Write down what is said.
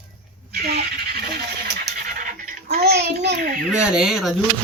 నువ్వేనే రజు.